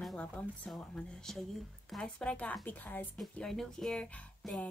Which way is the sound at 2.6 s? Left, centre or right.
Left.